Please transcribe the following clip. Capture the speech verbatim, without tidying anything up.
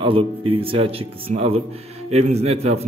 alıp, bilgisayar çıktısını alıp evinizin etrafında